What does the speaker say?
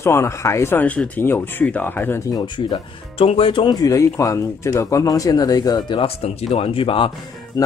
呢，还算是挺有趣的，还算挺有趣的，中规中矩的一款这个官方现在的一个 Deluxe 等级的玩具吧啊。那。